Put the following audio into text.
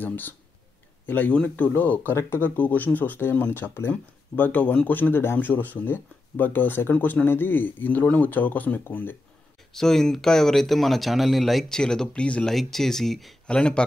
ఇలా యూనిట్ 2లో కరెక్ట్గా 2 క్వశ్చన్స్ వస్తాయని మనం చెప్పలేం. But one question అయితే డ్యామ్ షూర్ వస్తుంది. But second question అనేది ఇందులోనే వచ్చే అవకాశం ఎక్కువ ఉంది. సో ఇంకా ఎవరైతే మన ఛానల్ని లైక్ చేయలేదో ప్లీజ్ లైక్ చేసి అలానే.